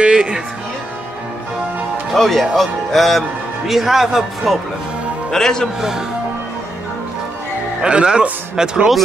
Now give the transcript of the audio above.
Oh yeah, okay. We have a problem. Er is een probleem. En het grootste